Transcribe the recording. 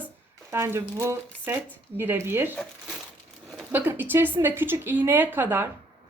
Bence bu set birebir. Bakın, içerisinde küçük iğneye kadar.